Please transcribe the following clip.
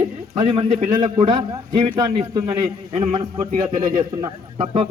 10 మంది పిల్లలకు కూడా జీవితాన్ని ఇస్తుందని నేను మనస్ఫూర్తిగా తెలియజేస్తున్నా. తప్పకుండా.